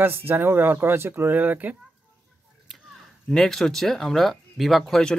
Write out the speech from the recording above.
জানেও ব্যবহার করা হয়েছে ক্লোরেলাকে। নেক্সট হচ্ছে আমরা বিভাগ ক্ষয়ে চলে।